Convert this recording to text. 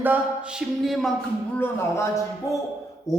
10리만큼 물러나가지고.